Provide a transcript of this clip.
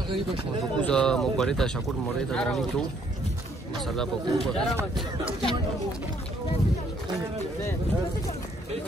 کوزه مو بری ته شکور مری ته رونی کو مساله په کو.